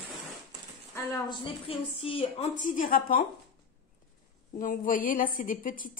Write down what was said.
Alors, je l'ai pris aussi antidérapant. Donc, vous voyez, là, c'est des petites